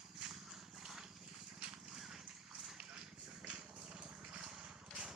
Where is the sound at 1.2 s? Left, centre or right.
Right.